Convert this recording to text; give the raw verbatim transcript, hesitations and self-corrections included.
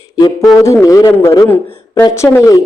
எப்போது நேரம் வரும் பிரச்சனையை.